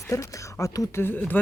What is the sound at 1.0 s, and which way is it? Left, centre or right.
Speech, left.